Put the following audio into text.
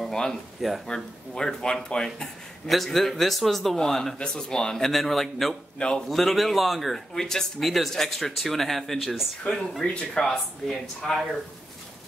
One. Yeah. Word 1 point. This was the one. This was one. And then we're like, nope. No. A little bit longer. We just need those extra 2.5 inches. I couldn't reach across the entire.